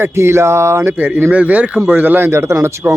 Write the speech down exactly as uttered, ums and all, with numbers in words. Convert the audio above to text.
டீலான்னு பேர். இனிமேல் வேர்க்கும் பொழுதெல்லாம் இந்த இடத்த நினச்சிக்கோங்க.